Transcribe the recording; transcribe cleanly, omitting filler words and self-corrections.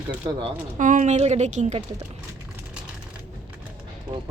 ಕಟ್ಟೋದಾ? ಹ್ಞೂ, ಮೇಲ್ಗಡೆ ಕಿಂಗ್ ಕಟ್ಟೋದು.